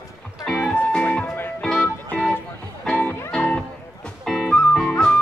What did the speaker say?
Is it quite competitive insurance market?